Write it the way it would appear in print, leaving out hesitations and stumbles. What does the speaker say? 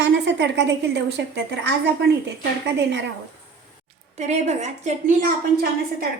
छान असा तडका देखील देऊ शकता. तर आज आपण इथे तडका देणार आहोत. तर हे बघा, चटणीला आपण छान असा तडका.